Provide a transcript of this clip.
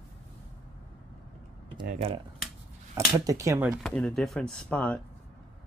Yeah, I put the camera in a different spot.